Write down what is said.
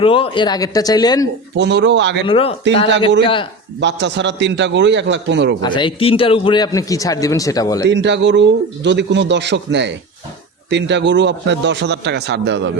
এর আগেরটা চাইলেন 15, আগে 15, তিনটা গরু বাচ্চা ছাড়া তিনটা গরুই 1,15,000 করে। আচ্ছা, এই তিনটার উপরে আপনি কি ছাড় দিবেন সেটা বলেন। তিনটা গরু যদি কোনো দর্শক নেয়, তিনটা গরু আপনার 10,000 টাকা ছাড় দেওয়া যাবে।